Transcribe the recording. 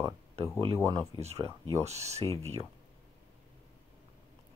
The Holy One of Israel, your Savior.